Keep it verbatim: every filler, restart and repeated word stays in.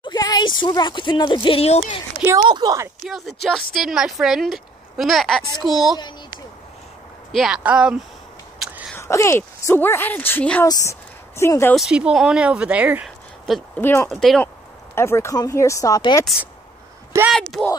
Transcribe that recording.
Guys, we're back with another video. Here, oh god, here's Justin, my friend. We met at school. Yeah, um, okay, so we're at a treehouse. I think those people own it over there, but we don't, they don't ever come here. Stop it. Bad boy!